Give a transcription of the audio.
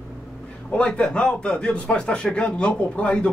Olá, internauta! Dia dos Pais está chegando, não comprou ainda o